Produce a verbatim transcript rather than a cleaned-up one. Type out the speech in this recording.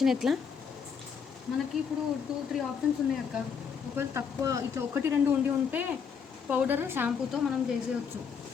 ఎట్లా? మనకి ఇప్పుడు two three options ఉన్నాయి అక్క. ఒకవేళ తక్కువ ఇట్లా ఒకటి రెండు ఉండి ఉంటే పౌడర్ షాంపూతో మనం చేసేయచ్చు.